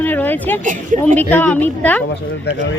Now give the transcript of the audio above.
রয়েছে অম্বিকা, অমিত দা।